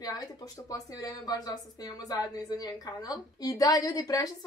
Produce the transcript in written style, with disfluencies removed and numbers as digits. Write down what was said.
Prijavite, pošto u posljednje vreme baš dosta snimamo zajedno i za njen kanal. I da, ljudi, prešli smo.